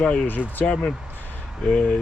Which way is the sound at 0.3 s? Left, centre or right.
Left.